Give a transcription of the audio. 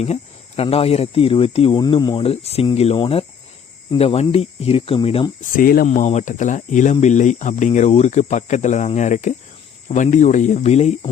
2021 model, single owner. இந்த வண்டி இருக்கும் இடம் சேலம் மாவட்டத்தில் இளம்பிள்ளை அப்படிங்கிற ஊருக்கு பக்கத்தில் தாங்க இருக்குது. வண்டியுடைய விலை